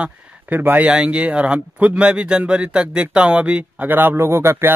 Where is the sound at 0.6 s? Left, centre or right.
Right.